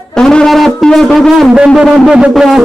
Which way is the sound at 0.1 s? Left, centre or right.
Centre.